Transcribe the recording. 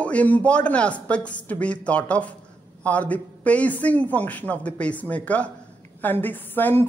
Important aspects to be thought of are the pacing function of the pacemaker and the